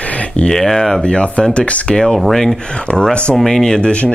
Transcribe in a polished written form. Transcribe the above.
Yeah, the authentic scale ring WrestleMania edition.